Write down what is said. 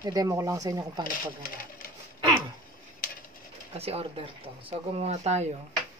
I-demo ko lang sa inyo kung paano paggawa. Kasi order to. So, gumawa tayo.